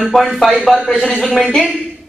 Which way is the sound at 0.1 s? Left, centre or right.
Centre.